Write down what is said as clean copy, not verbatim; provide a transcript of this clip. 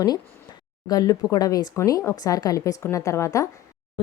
గల్లుప్పు కూడా వేసుకొని ఒకసారి కలిపేసుకున్న తర్వాత.